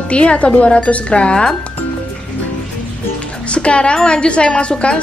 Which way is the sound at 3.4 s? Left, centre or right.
Left.